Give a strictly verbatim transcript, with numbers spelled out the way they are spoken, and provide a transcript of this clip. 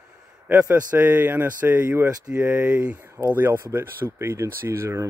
F S A, N S A, U S D A, all the alphabet soup agencies that are